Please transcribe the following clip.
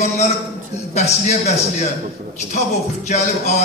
Onları bəsliyə-bəsliyə kitab oxuyub gəlib.